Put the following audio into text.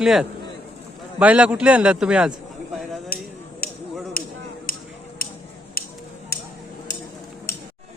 कुठली आहेत बाईला? कुठली आणल्यात तुम्ही आज?